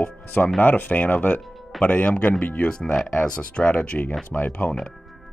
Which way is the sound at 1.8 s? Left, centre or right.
Left.